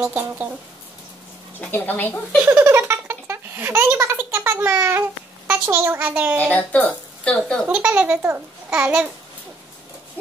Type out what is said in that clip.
Ni Ken Ken. Laki ng kamay ko. Natakot siya. Alam niyo ba kasi kapag ma-touch niya yung other. Level 2. 2, 2. Hindi pa level 2.